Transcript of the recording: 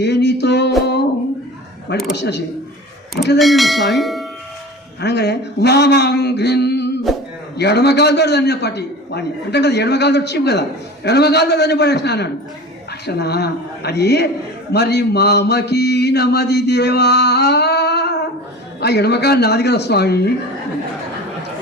దేనితో? మళ్ళీ క్వశ్చన్ వచ్చింది, ఎట్లా దాన్ని స్వామి అనగానే వామాంఘ్రిన్, ఎడమకాలతో దాన్ని పట్టి వాణి అంటే కదా, ఎడమకాలతో చీపు కదా, ఎడమకాలతో దాన్ని పడేసిన అన్నాడు. అట్లనా? అది మరి మామకీ నమది దేవా, ఆ ఎడమకాలు నాది కదా స్వామి.